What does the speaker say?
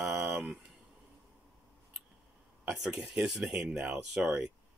I forget his name now, sorry.